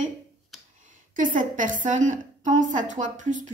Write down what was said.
Que cette personne pense à toi plus.